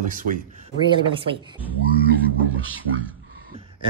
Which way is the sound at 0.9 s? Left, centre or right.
Centre.